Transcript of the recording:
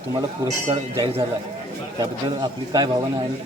तुम्हाला पुरस्कार जाहीर झाला आहे, त्याबद्दल आपली काय भावना आहे आणि?